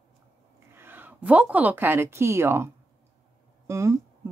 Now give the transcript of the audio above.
Vou colocar aqui, ó, um